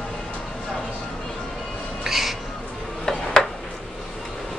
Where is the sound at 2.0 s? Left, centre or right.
Centre.